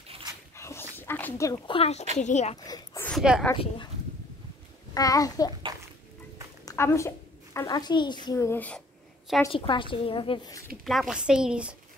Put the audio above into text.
She actually did crash it here. Yeah, actually, I'm actually seeing this. She actually crashed it here with black Mercedes.